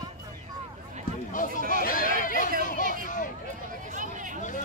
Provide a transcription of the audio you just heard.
Hustle, hustle, hustle, hustle.